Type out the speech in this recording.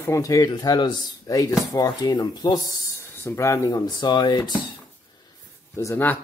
Front here it'll tell us ages 14 and plus, some branding on the side. There's an app.